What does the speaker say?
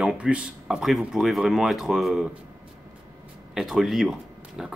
En plus, après, vous pourrez vraiment être libre.